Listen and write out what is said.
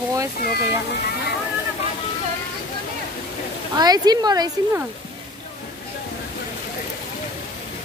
Boys लोग यहाँ। एकछिन म एकछिन न।